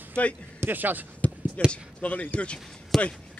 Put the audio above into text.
Play. Yes, Chaz. Yes. Lovely. Touch. Play.